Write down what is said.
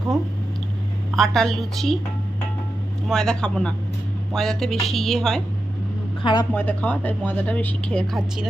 আটার লুচি, ময়দা খাবো না, ময়দাতে বেশি ইয়ে হয়, খারাপ ময়দা খাওয়া, তাই ময়দাটা বেশি খেয়ে খাচ্ছি না।